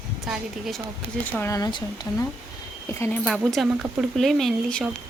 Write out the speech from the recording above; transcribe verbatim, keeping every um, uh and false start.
চারিদিকে সব কিছু ছড়ানো ছটানো। এখানে বাবুর জামা কাপড়গুলোই মেনলি সব।